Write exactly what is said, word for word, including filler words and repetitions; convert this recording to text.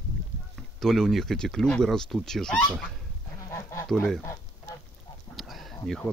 То ли у них эти клювы растут, чешутся, то ли не хватает.